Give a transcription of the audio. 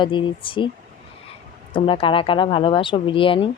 দিয়ে দিচ্ছি। তোমরা কারা কারা ভালোবাসো বিরিয়ানি?